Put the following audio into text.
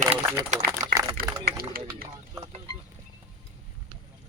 రావాల్సిందిగా కోరుతున్నాను.